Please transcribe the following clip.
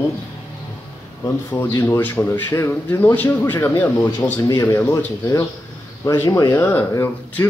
Quando for de noite, quando eu chego, de noite eu vou chegar meia-noite, 11:30, meia-noite, entendeu? Mas de manhã eu tiro.